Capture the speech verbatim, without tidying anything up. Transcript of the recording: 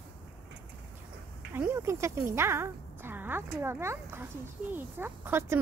아니요, 괜찮습니다. 자, 그러면 다시 시작. 커스텀.